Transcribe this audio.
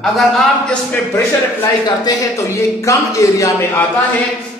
अगर आप इसमें प्रेशर अप्लाई करते हैं तो ये कम एरिया में आता है।